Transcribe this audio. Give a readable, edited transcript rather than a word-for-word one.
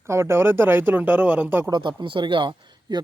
కాబట్టి ఎవరైతే రైతులు ఉంటారో వారంతా కూడా తప్పనిసరిగా ఈ